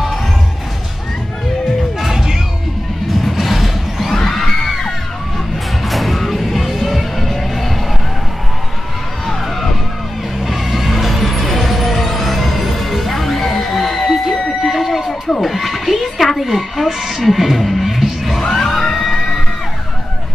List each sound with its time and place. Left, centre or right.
2.0 s music: centre
3.2 s music: centre
4.2 s children shouting: centre
5.9 s music: centre
9.2 s a sound: centre
10.4 s music: centre
14.6 s a sound: centre
17.6 s music: centre
17.8 s music: centre
18.4 s music: centre